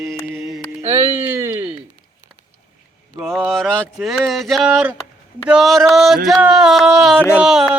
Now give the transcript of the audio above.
এই ঘর আছে যার দরজা।